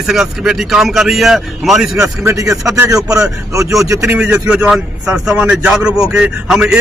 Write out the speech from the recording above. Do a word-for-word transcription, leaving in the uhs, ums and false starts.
संघर्ष कमेटी काम कर रही है। हमारी संघर्ष कमेटी के सत्य के ऊपर जो जितनी भी जैसी जवान संस्थाओं ने जागरूक होकर हम।